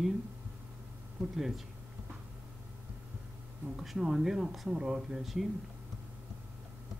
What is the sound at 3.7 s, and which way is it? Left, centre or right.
Speech, centre.